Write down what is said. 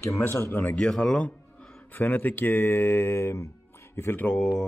Και μέσα στον εγκέφαλο φαίνεται και η.